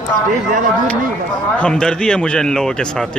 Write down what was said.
Stage ज़्यादा दूर नहीं, बस। हमदर्दी है मुझे इन लोगों के साथ।